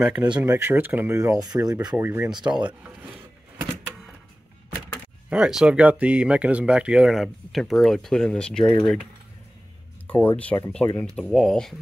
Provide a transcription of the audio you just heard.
Mechanism to make sure it's going to move all freely before we reinstall it. All right, so I've got the mechanism back together, and I've temporarily put in this jerry-rigged cord so I can plug it into the wall.